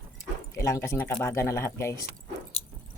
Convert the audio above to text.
Kailangan kasi nakabaga na lahat, guys.